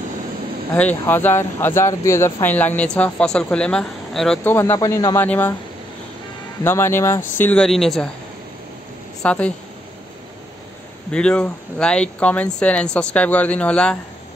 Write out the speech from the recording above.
है। 1000 1000 2000 फाइन लाग्नेछ पसल खोलेमा र त्योभन्दा पनि नमानेमा सिल गरिनेछ। साथै video like, comment, share and subscribe गरिदिनु होला।